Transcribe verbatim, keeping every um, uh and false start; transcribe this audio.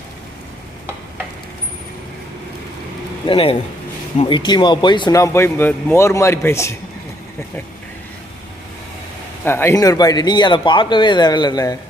என்னண்ணே, இட்லி மாவு போய் சுண்ணாம்பு போய் மோர் மாதிரி போயிடுச்சு. ஐநூறு பாக்கெட்டு. நீங்கள் அதை பார்க்கவே தேவையில்லைண்ணே.